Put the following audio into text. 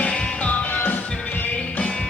Come to me.